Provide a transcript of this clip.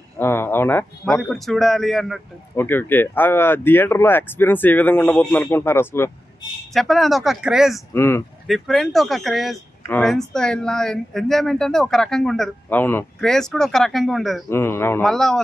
అవునా? మళ్ళీ ఇప్పుడు చూడాలి అన్నట్టు. ఓకే ఓకే, ఆ థియేటర్ లో ఎక్స్పీరియన్స్ ఏ విధంగా ఉండబోతుంది అనుకుంటున్నారు అసలు? చెప్పలేను, అది ఒక క్రేజ్, డిఫరెంట్ ఒక క్రేజ్. ఫ్రెండ్స్ తో వెళ్ళిన ఎంజాయ్మెంట్ అంటే ఒక రకంగా ఉండదు. అవును. క్రేజ్ కూడా ఒక రకంగా ఉండదు. అవును. మళ్ళా.